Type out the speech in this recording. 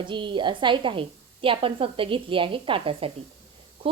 जी site आहे ती आपण फक्त घेतली आहे काटासाठी. खूप.